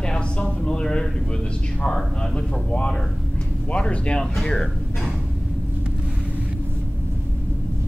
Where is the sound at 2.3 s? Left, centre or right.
Left.